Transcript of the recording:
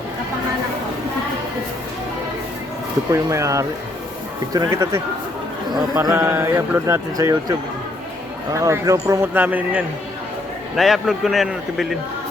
Kapangalan ko. Ito po yung may-ari. Picture na kita, te. Oh, para i-upload natin sa YouTube. Oo, pinopromote namin yan. Na-upload ko na yan, Ate Bilin.